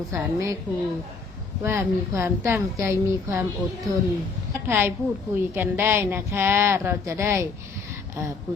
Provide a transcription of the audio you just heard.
สารแม่ครู ว่ามีความตั้งใจมีความอดทนทักทายพูดคุยกันได้นะคะ เราจะได้ ปรึก